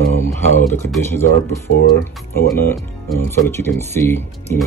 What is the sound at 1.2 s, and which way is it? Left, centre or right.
Speech, left.